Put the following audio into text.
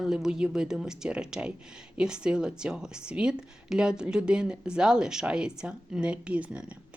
Видимості речей, і в силу цього світ для людини залишається непізнаним.